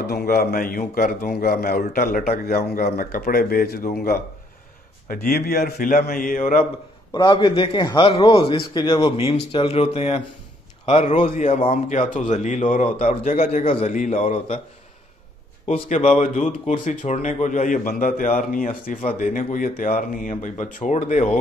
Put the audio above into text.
दूंगा, मैं यूं कर दूंगा, मैं उल्टा लटक जाऊंगा, मैं कपड़े बेच दूंगा। अजीब यार फिल्म है ये। और आप ये देखें, हर रोज़ इसके जब वो मीम्स चल रहे होते हैं, हर रोज़ ये अवाम के हाथों जलील हो रहा होता है और जगह जगह जलील हो रहा होता है। उसके बावजूद कुर्सी छोड़ने को जो है ये बंदा तैयार नहीं है, इस्तीफ़ा देने को ये तैयार नहीं है। भाई बस छोड़ दे, हो।